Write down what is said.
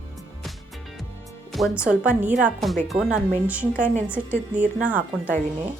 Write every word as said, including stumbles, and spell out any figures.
ಒಂದು ಸ್ವಲ್ಪ ನೀರು ಹಾಕ್ಕೊಬೇಕು. ನಾನು ಮೆಣಸಿನ್ಕಾಯಿ ನೆನೆಸಿಟ್ಟಿದ್ದ ನೀರನ್ನ ಹಾಕ್ಕೊತಾ ಇದ್ದೀನಿ.